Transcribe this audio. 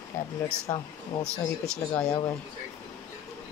Cabinets का, वो उसमें भी कुछ लगाया हुआ है।